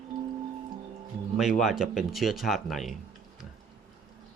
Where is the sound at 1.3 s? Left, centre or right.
Centre.